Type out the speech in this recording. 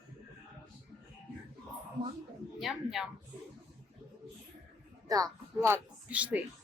Манго. Ням-ням. Так, ладно, пішли.